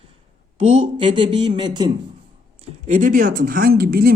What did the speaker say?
Bu edebi metin edebiyatın hangi bilim